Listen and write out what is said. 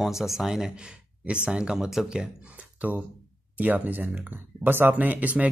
कौन सा साइन है, इस साइन का मतलब क्या है, तो ये आपने ध्यान में रखना है। बस आपने इसमें।